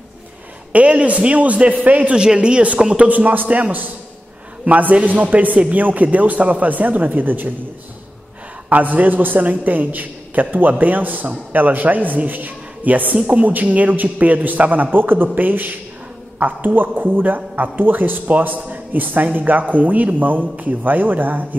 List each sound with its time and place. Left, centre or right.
0.7 s a man's voice: right
2.1 s a man's voice: centre
3.1 s a man's voice: right
8.6 s a man's voice: right